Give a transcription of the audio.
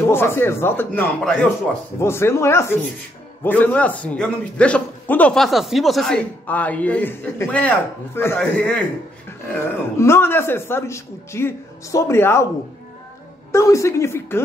Você se exalta. Não, para eu sou assim. Você não é assim. Você não é assim. Eu não me Deixa. Quando eu faço assim, você se. Aí. Não é. Não é necessário discutir sobre algo tão insignificante.